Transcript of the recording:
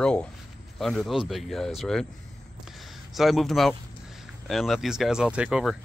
Grow under those big guys, right? So I moved them out and let these guys all take over.